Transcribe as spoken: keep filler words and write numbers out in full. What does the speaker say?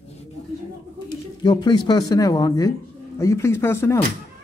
Because you're not recording. You shouldn't You're police personnel, aren't you? Are you police personnel?